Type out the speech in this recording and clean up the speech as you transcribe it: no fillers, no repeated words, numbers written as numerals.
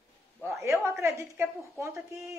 Eu acredito que é por conta que